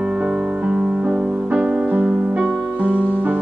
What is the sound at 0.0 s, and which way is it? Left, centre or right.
Music, centre.